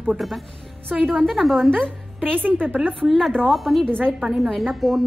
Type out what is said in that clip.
போட்டிருப்பேன். ஸோ இது வந்து நம்ம வந்து ட்ரேசிங் பேப்பரில் ஃபுல்லாக ட்ரா பண்ணி டிசைட் பண்ணிடணும் என்ன போடணும்.